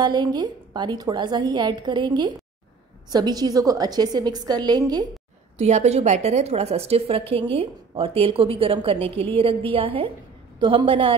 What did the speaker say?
डालेंगे, पानी थोड़ा सा ही ऐड करेंगे। सभी चीज़ों को अच्छे से मिक्स कर लेंगे। तो यहाँ पे जो बैटर है थोड़ा सा स्टिफ रखेंगे और तेल को भी गर्म करने के लिए रख दिया है। तो हम बना